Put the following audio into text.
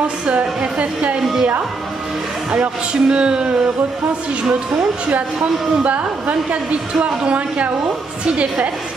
FFKMDA. Alors tu me reprends si je me trompe, tu as 30 combats, 24 victoires dont un KO, 6 défaites.